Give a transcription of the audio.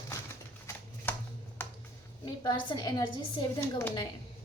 మీ person energies ఏ విధంగా ఉన్నాయి?